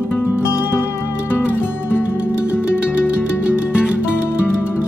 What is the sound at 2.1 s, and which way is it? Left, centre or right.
Music, right.